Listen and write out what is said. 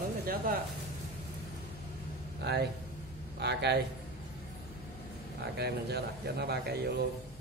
Nó chết á. Đây, ba cây. Ba cây mình sẽ đặt cho nó ba cây vô luôn.